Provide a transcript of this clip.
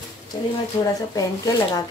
चलिए मैं थोड़ा सा पहन के लगा।